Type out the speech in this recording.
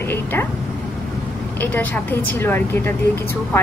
এটার সাথেই ছিল আর কি, এটা দিয়ে কিছু হয়।